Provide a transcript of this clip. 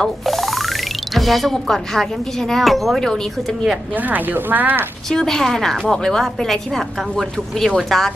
ทำใจสงบก่อนค่ะแคมกี้ Channel เพราะว่าวิดีโอนี้คือจะมีแบบเนื้อหาเยอะมาก ชื่อแบรนด์อะบอกเลยว่าเป็นอะไรที่แบบกังวลทุกวิดีโอจ้า